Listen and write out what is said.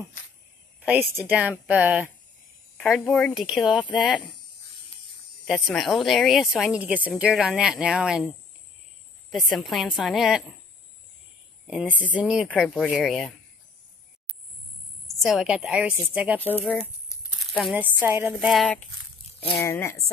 Place to dump cardboard to kill off that. That's my old area, so I need to get some dirt on that now and put some plants on it. And this is the new cardboard area. So I got the irises dug up over from this side of the back and that side.